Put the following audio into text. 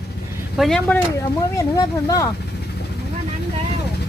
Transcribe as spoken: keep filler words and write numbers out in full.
เพิ่นยังบ่ได้เอามือเมียนเฮือนเพิ่นบ่ เมื่อนั้นแล้ว